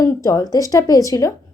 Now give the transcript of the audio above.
জল তেষ্টা পেয়েছিল।